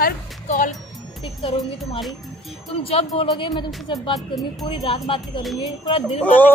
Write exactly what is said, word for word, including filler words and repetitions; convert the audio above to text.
हर call pick करूँगी तुम्हारी। तुम जब बोलोगे मैं तुमसे जब बात करूँगी, पूरी रात बातें करूँगी, पूरा दिन बातें।